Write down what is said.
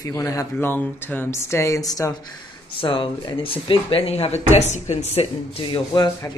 You want to have long-term stay and stuff. So, and it's a big bed, and you have a desk, you can sit and do your work, have